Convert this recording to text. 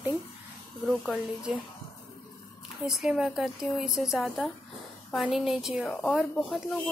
Grow कर लीजिए। इसलिए मैं कहती हूँ इसे ज़्यादा पानी नहीं चाहिए। और बहुत लोग।